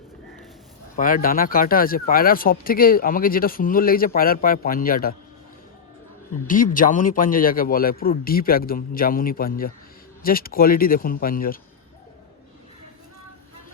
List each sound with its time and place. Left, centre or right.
0.9 s speech: left
6.5 s speech: left